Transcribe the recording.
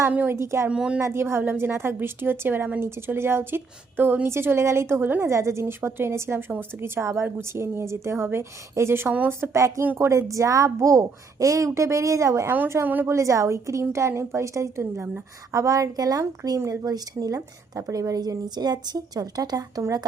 আমি ওইদিকে আর মন না দিয়ে ভাবলাম যে না থাক, বৃষ্টি হচ্ছে, এবার আমার নিচে চলে যাওয়া উচিত। তো নিচে চলে গেলেই তো হলো না, যা যা জিনিসপত্র এনেছিলাম সমস্ত কিছু আবার গুছিয়ে নিয়ে যেতে হবে। এই যে সমস্ত প্যাকিং করে যাব, এই উঠে বেরিয়ে যাব, এমন সময় মনে পড়লে যা ওই ক্রিমটা নেল পলিশটাই তো নিলাম না। আবার গেলাম, ক্রিম নেল পলিশটা নিলাম। তারপরে এবার এই যে নিচে যাচ্ছি। চলো টাটা, তোমরা।